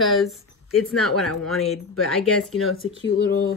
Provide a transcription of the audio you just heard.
Because it's not what I wanted, but I guess, you know, it's a cute little